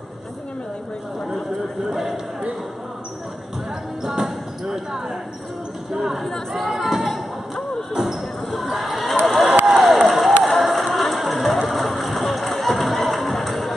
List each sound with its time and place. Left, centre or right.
4.0 s basketball bounce: centre
5.9 s speech: centre
6.5 s chatter: centre
7.9 s basketball bounce: centre
9.2 s run: centre
9.7 s music: centre